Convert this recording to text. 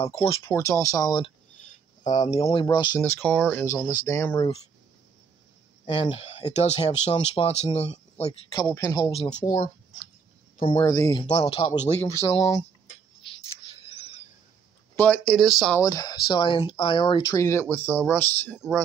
Core support's all solid. The only rust in this car is on this damn roof. And it does have some spots in the, like a couple pinholes in the floor from where the vinyl top was leaking for so long. But it is solid, so I already treated it with rust.